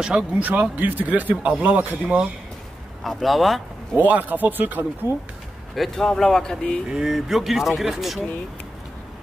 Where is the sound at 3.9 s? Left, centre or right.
Right.